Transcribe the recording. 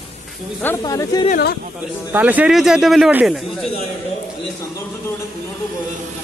തലശ്ശേരി അല്ലടാ, തലശ്ശേരി വെച്ച ഏറ്റവും വലിയ പള്ളിയല്ലേ? സന്തോഷത്തോടെ മുന്നോട്ട് പോകാൻ.